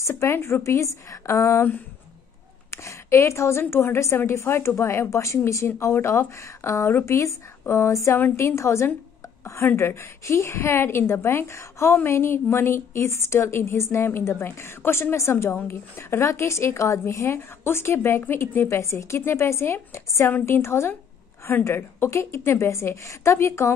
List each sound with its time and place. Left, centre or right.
0.0 s a woman's voice: left
2.7 s a woman's voice: left